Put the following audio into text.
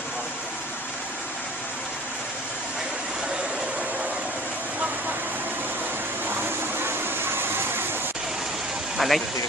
Anay.